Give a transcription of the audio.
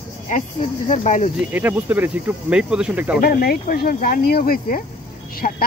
Assistant teacher biology. জি, এটা বুঝতে পেরেছি। একটু মেরিট পজিশনটা একটু এবার মেরিট পজিশন যার নিয়োগ হয়েছে।